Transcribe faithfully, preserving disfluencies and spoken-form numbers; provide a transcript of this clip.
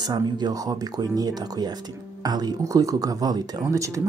Sam Yu-Gi-Oh hobi koji nije tako jeftin. Ali ukoliko ga volite, onda ćete.